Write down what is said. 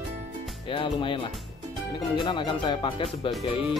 Ya lumayan lah. Ini kemungkinan akan saya pakai sebagai